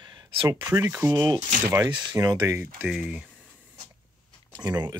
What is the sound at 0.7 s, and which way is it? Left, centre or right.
Speech, right.